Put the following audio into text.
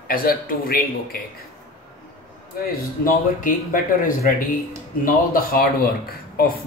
as a two rainbow cake. Guys, now our cake batter is ready. Now the hard work of